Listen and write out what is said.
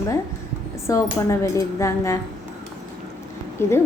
நம்ம சர்வ் பண்ண வேண்டியது தாங்க. இது.